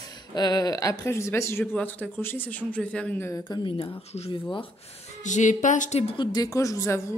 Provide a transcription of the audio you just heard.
Après, je sais pas si je vais pouvoir tout accrocher, sachant que je vais faire comme une arche où je vais voir. J'ai pas acheté beaucoup de déco, je vous avoue.